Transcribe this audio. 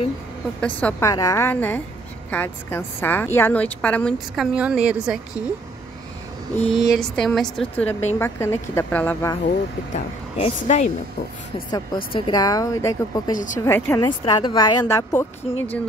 O pessoal parar, né? Ficar, descansar. E à noite para muitos caminhoneiros aqui. E eles têm uma estrutura bem bacana aqui, dá pra lavar roupa e tal. E é isso daí, meu povo. Esse é o Posto Grau e daqui a pouco a gente vai estar na estrada, vai andar pouquinho de novo.